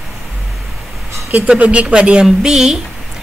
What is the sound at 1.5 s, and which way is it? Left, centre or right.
Speech, right.